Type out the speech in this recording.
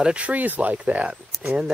Of trees like that. And